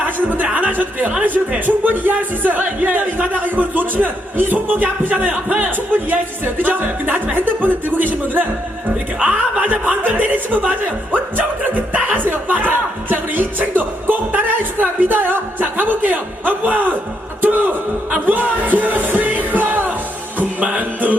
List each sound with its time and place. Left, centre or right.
0.0 s music: right
0.5 s speech: right
17.4 s music: right